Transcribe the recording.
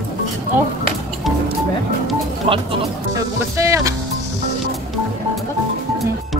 어. 왜? 맛있어. 여기 뭔가 쎄하다. 응.